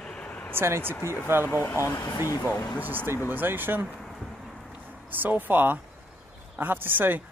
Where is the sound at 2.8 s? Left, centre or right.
Right.